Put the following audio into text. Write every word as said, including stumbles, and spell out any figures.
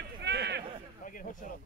Szwagier, chodź szeroko.